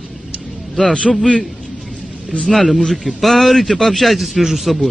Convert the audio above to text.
Да, чтоб вы знали, мужики, поговорите, пообщайтесь между собой.